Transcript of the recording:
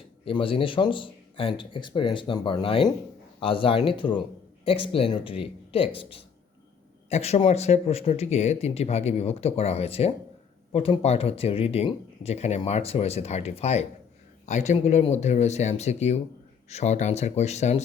Imaginations and Experience number 9, A Journey Through Explanatory Text. 100 মার্কসের প্রশ্নটিকে তিনটি ভাগে বিভক্ত করা হয়েছে। প্রথম পার্ট হচ্ছে রিডিং, যেখানে মার্কস রয়েছে 35। আইটেমগুলোর মধ্যে রয়েছে MCQ, short answer questions.